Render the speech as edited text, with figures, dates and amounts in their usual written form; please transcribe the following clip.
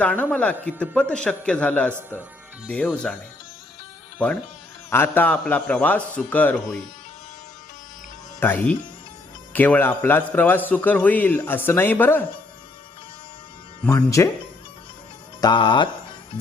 जाणं मला कितपत शक्य झालं असतं देव जाणे. पण आता आपला प्रवास सुकर होईल. ताई, केवळ आपलाच प्रवास सुकर होईल असं नाही बरं. म्हणजे? तात.